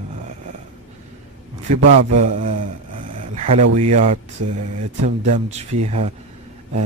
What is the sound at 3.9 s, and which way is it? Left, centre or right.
Speech, centre.